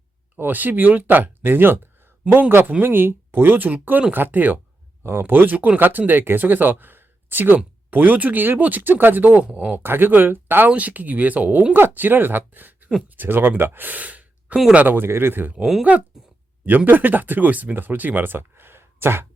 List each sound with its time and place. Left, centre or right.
0.3 s speech: right
10.7 s speech: right
14.9 s speech: right